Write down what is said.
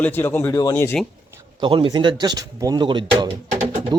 বলেছি, এরকম ভিডিও বানিয়েছি, তখন মেশিনটা জাস্ট বন্ধ করে দিতে হবে। দু